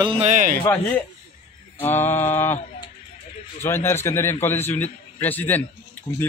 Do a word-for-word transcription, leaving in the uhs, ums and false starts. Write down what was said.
Ne. Ba hi ah Joint Higher Secondary and College Unit President kum.